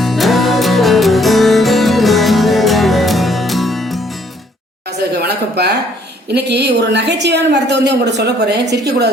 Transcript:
வணக்கம்ப்பா. இன்னைக்கு ஒரு நகைச்சுவையான மரத்தை வந்து உங்கள்கிட்ட சொல்ல போறேன். சிரிக்கக்கூடாது.